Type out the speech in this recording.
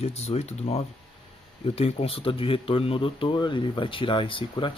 Dia 18/9, eu tenho consulta de retorno no doutor, ele vai tirar esse curativo.